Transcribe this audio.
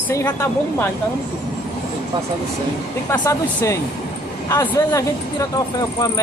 100 já tá bom demais, tá não? Tem que passar dos 100. Tem que passar dos 100. Às vezes a gente tira troféu com a